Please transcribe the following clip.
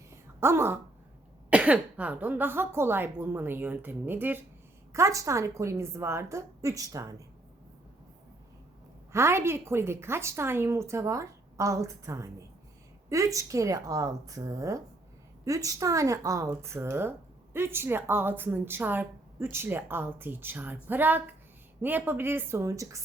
Ama pardon, daha kolay bulmanın yöntemi nedir? Kaç tane kolimiz vardı? 3 tane. Her bir kolide kaç tane yumurta var? 6 tane. 3 kere 6, 3 tane 6, 3 ile 6'yı çarparak ne yapabiliriz? Sonucu.